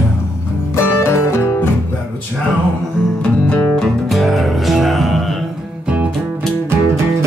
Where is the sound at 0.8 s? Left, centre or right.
Left.